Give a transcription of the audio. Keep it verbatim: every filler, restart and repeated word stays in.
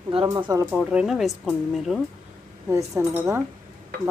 Garam masala powder అయినా వేసుకోండి మీరు. వేస్తాను కదా.